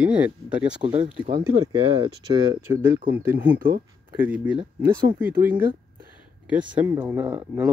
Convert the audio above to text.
Da riascoltare tutti quanti perché c'è del contenuto incredibile. Nessun featuring, che sembra una